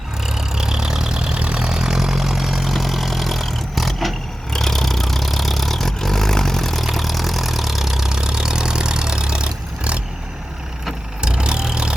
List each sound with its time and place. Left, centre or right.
0.3 s vehicle: centre
11.2 s vehicle: right